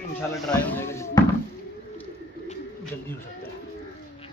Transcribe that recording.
इंशाल्लाह ड्राई हो जाएगा जितना जल्दी हो सकता है।